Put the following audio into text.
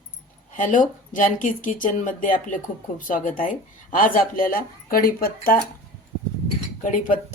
Hello, जानकीज किचनमध्ये आपले खूप खूप स्वागत आहे. आज आपल्याला कढीपत्ता.